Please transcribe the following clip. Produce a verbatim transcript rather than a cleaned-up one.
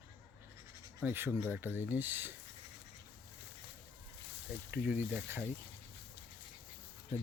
অনেক সুন্দর একটা জিনিস। একটু যদি দেখাই।